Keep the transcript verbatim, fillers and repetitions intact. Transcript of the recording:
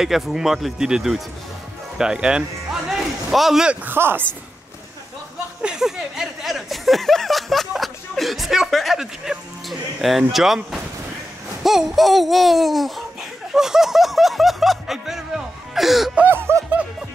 Kijk even hoe makkelijk die dit doet. Kijk, en... Oh nee! Oh, leuk, gast! Wacht, wacht, knip, knip, edit, edit. Silver, edit, knip. En jump. Oh, oh, oh. Ik ben er wel.